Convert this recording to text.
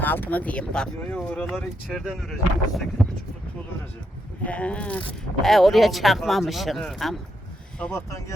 Altını diyeyim bak. Yo yo, oraları içeriden öreceğim. 8,5'luk tuğla öreceğim. He, oraya çakmamışım. He. Tamam. Sabahtan.